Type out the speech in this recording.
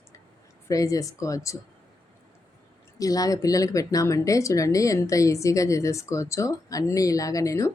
Fry చేసుకోవచ్చు. ఇలాగ పిల్లలకి పెట్టినామంటే చూడండి ఎంత ఈజీగా చేసేసుకోవచ్చో. అన్నీ ఇలాగ నేను.